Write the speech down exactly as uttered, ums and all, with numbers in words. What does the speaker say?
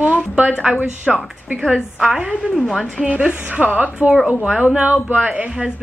But I was shocked because I had been wanting this top for a while now, but it has been